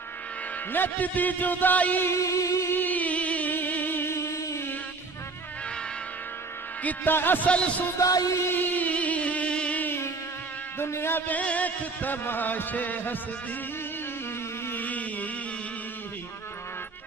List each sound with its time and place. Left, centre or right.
0.7 s a man's voice: left
2.0 s music: left
2.7 s a sound: left
6.8 s a man's voice: left
7.2 s music: left
7.4 s a man's voice: centre
8.0 s music: left
8.5 s music: left
10.8 s music: left
14.7 s a sound: left